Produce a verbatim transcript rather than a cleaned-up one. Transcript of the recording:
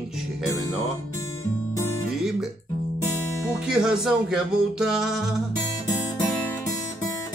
Ré menor, Bíblia. Por que razão quer voltar?